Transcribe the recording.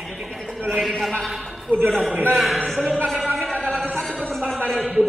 Kita cukup dulu ini sama Udo Nopri. Nah, sebelum kami pamit ada lagi satu persembahan dari Udo.